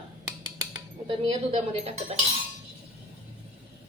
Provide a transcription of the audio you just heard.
आता मी या दुधामध्ये टाकत आहे.